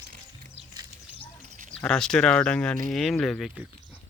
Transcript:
Rust రావడం కానీ ఏం లేదు వెహికల్కి.